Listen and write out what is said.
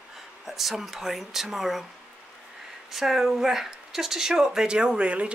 at some point tomorrow. So just a short video really.